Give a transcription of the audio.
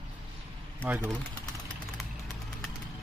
Haydi oğlum.